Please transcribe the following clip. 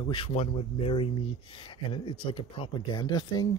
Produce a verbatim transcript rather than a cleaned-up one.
I wish one would marry me. And it's like a propaganda thing.